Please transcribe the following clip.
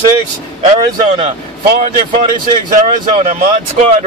6 Arizona, 446 Arizona, Mod Squad.